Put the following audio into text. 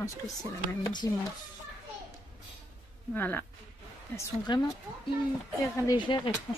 Pense que c'est la même dimension. Voilà. Elles sont vraiment hyper légères et franchement.